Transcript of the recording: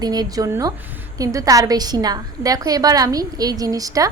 দিনের জন্য, কিন্তু তার বেশি না। দেখো এবার আমি এই জিনিসটা।